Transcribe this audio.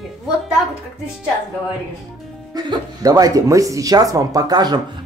Вот так вот, как ты сейчас говоришь. Давайте мы сейчас вам покажем.